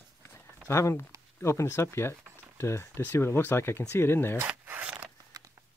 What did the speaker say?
So I haven't opened this up yet to see what it looks like. I can see it in there.